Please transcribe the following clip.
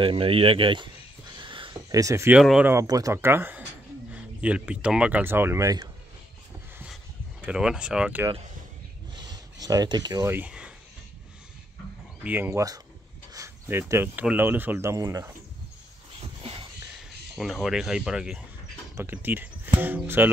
De medida que hay. Ese fierro ahora va puesto acá y el pistón va calzado en el medio. Pero bueno, ya va a quedar. Ya este quedó ahí bien guaso. De este otro lado le soldamos unas orejas ahí para que tire. O sea,